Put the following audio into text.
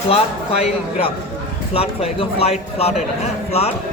Flat file graph, flat file, একদম flat এটা, হ্যাঁ, ফ্ল্যাট।